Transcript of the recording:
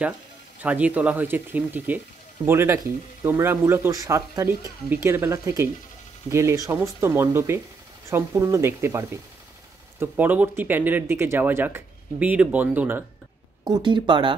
সাজিয়ে তোলা হয়েছে থিমটিকে। বলে রাখি, তোমরা মূলত 7 তারিখ বিকেলবেলা থেকেই গেলে সমস্ত মণ্ডপে সম্পূর্ণ দেখতে পারবে। তো পরবর্তী প্যান্ডেলের দিকে যাওয়া যাক। বীর বন্দনা, কুটিরপাড়া।